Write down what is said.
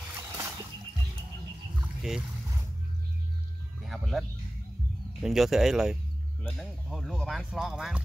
គេ គេហៅផលិត ខ្ញុំយកធ្វើអីឡើយ? ផលិតហ្នឹងហូតលក់ក៏បានស្លក៏បាន។